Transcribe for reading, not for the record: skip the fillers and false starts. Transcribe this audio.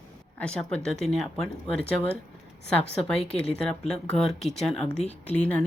अशा पद्धतीने आपण वरच्यावर साफसफाई केली तर आपलं घर, किचन अगदी क्लीन आणि.